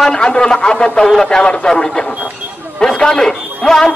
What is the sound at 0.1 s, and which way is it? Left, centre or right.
A man's voice, centre.